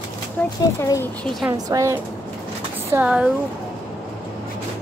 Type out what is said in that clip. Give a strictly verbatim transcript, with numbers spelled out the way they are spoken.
It's my first ever YouTube channel, so I don't, so.